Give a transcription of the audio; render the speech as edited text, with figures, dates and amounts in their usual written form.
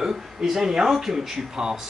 is any argument you pass